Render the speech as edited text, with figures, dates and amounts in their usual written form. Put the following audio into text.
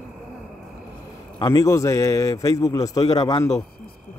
Amigos de Facebook, lo estoy grabando.